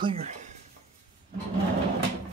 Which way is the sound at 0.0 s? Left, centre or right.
Centre.